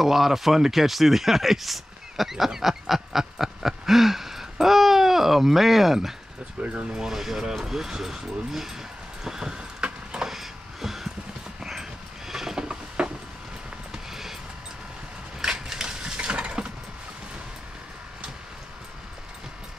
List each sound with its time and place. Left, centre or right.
0.0 s speech: centre
6.6 s speech: right
7.1 s speech: centre
9.2 s vehicle: centre
10.2 s a sound: centre
13.9 s music: centre
15.6 s coin: centre